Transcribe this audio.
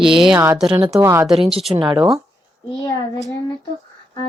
ఏ ఆదరణతో ఆదరించుచున్నాడో, ఏ ఆదరణతో.